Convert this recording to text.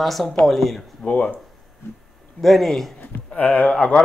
São Paulino. Boa. Dani. Agora.